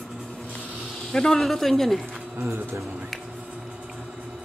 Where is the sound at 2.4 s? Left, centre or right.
Right.